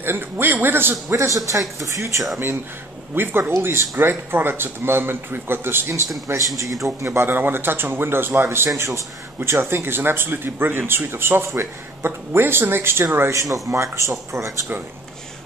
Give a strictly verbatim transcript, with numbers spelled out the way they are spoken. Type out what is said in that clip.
And where, where does it where does it take the future? I mean, we've got all these great products at the moment. We've got this instant messaging you're talking about, and I want to touch on Windows Live Essentials, which I think is an absolutely brilliant suite of software. But where's the next generation of Microsoft products going?